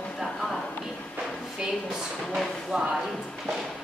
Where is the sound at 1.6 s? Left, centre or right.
Centre.